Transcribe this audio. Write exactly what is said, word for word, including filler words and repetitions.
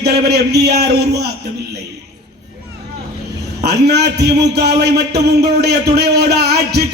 தலைவர் எம்ஜிஆர் உருவாக்கவில்லை. அண்ணா திமுகவை மட்டும் உங்களுடைய துணையோடு ஆட்சி.